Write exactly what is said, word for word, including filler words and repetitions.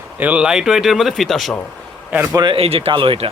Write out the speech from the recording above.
এগুলো লাইট ওয়েটের মধ্যে ফিতা সহ। এরপরে এই যে কালো এটা।